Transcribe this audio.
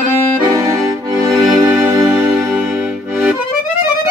(no speech)